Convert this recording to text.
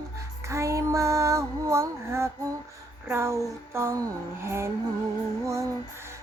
ใครมาหวงหัก เราต้องแหนหวง